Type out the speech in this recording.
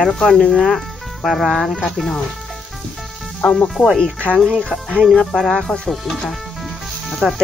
แล้วก็เนื้อปลาร้านะคะพี่น้อง เอามาคั่วอีกครั้งให้เนื้อปลาร้าเขาสุกนะคะ แล้วก็เติ